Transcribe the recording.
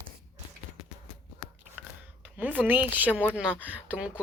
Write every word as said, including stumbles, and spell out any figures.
Тому вони ще можна, тому.